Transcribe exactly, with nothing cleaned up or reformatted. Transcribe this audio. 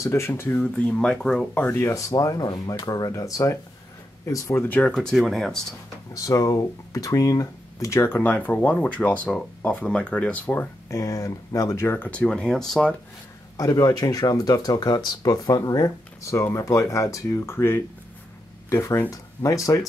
Addition to the Micro R D S line, or Micro Red Dot Sight, is for the Jericho two Enhanced. So between the Jericho nine four one, which we also offer the Micro R D S for, and now the Jericho two Enhanced slide, I W I changed around the dovetail cuts, both front and rear. So Meprolight had to create different night sights.